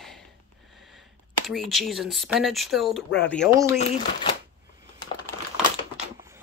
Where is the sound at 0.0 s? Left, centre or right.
Centre.